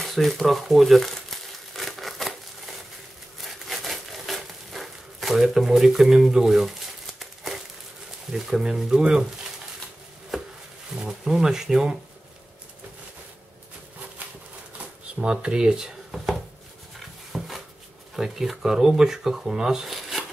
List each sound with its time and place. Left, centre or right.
0.0 s crumpling: centre
8.3 s speech: centre
11.0 s speech: centre
15.1 s speech: centre
17.3 s a sound: centre
18.1 s speech: centre